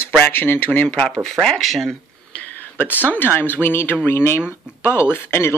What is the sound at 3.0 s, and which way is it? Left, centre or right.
Speech, left.